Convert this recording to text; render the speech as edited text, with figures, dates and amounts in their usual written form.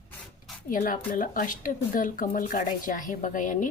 याला आपल्याला अष्टदल कमल काढायचे आहे. बघा, याने.